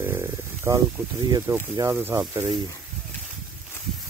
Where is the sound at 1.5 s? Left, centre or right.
Right.